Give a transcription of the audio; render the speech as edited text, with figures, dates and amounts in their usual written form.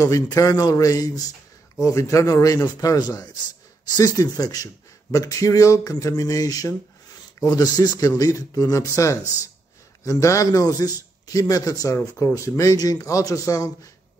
Of internal reign of parasites. Cyst infection. Bacterial contamination of the cyst can lead to an abscess. And diagnosis, key methods are, of course, imaging, ultrasound,